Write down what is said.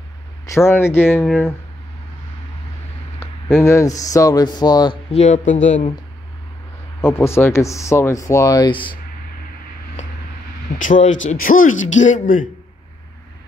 Trying to get in here. And then suddenly fly. Yep, and then a couple seconds, suddenly flies. Tries to get me.